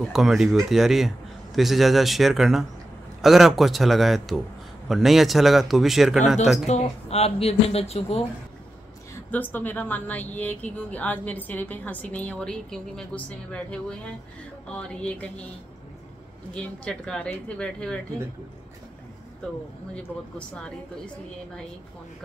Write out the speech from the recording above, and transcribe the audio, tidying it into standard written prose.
Comedy भी होती जा रही है। तो इसे ज़्यादा से ज़्यादा शेयर करना अगर आपको अच्छा लगा है तो, और नहीं अच्छा लगा तो भी शेयर करना। दोस्तों आप भी अपने बच्चों को, दोस्तों मेरा मानना ये है कि क्योंकि आज मेरे चेहरे पे हंसी नहीं हो रही क्योंकि मैं गुस्से में बैठे हुए हैं और ये कहीं गेम चटका रहे थे बैठे बैठे, तो मुझे बहुत गुस्सा आ रही, तो इसलिए भाई फ़ोन।